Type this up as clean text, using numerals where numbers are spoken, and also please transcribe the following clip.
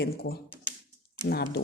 На.